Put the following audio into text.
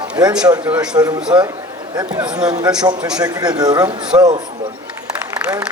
Genç arkadaşlarımıza hepinizin önünde çok teşekkür ediyorum. Sağ olsunlar. Ben